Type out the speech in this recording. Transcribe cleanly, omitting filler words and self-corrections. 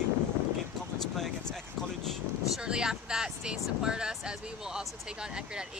Will begin conference play against Eckerd College. Shortly after that, stay and support us as we will also take on Eckerd at